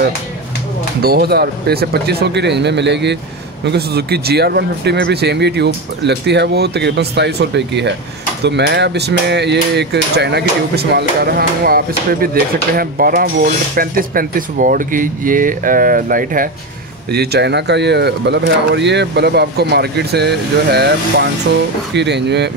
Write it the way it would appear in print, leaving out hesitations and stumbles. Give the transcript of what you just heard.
2000 रुपये से 2500 की रेंज में मिलेगी, क्योंकि सुजुकी GR 150 में भी सेम ही ट्यूब लगती है, वो तकरीबन 2700 रुपये की है। तो मैं अब इसमें ये एक चाइना की ट्यूब इस्तेमाल कर रहा हूँ। आप इस पर भी देख सकते हैं 12 वोल्ट 35-35 वाट की ये लाइट है। ये चाइना का ये बल्ब है और ये बल्ब आपको मार्केट से जो है 500 की रेंज में।